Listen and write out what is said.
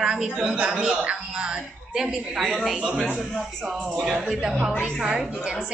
Marami pong gamit ang debit card na ito. So, with the Fawry card, you can